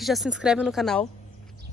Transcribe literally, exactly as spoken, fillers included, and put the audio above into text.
Já se inscreve no canal.